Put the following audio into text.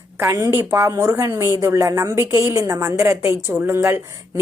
கண்டிப்பா முருகன் மீதுள்ள நம்பிக்கையில் இந்த மந்திரத்தை சொல்லுங்கள்.